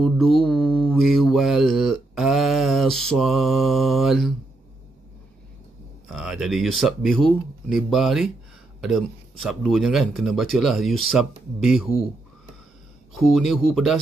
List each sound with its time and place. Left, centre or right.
0.0 s mantra: centre
6.0 s speech: centre
9.4 s speech: centre
13.1 s speech: centre